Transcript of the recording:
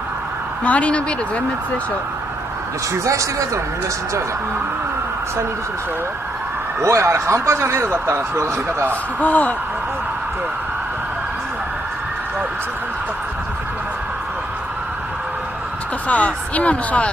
周りのビル全滅でしょ。いや、取材してるやつらもみんな死んじゃうじゃん。下にいる人でしょ。おい、あれ半端じゃねえぞ、だったら広がり方。すごい。やばいって。いいよ。うちの学校。てかさ、今のさ。